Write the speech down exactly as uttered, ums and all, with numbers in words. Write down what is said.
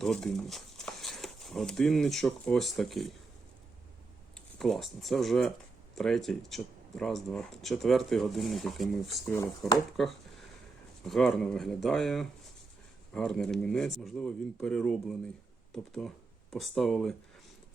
Годинник. Годинничок ось такий. Класно. Це вже третій, раз, два, четвертий годинник, який ми вскрили в коробках. Гарно виглядає. Гарний ремінець. Можливо, він перероблений. Тобто поставили.